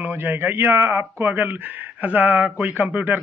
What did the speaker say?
हो जाएगा। या आपको अगर ऐसा कोई कंप्यूटर।